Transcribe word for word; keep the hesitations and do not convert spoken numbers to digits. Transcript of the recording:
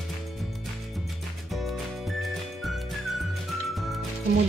Kemudian